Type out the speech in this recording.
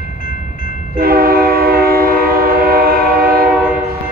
(no speech)